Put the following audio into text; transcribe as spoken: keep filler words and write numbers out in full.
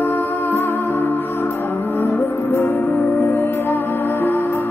Alleluia.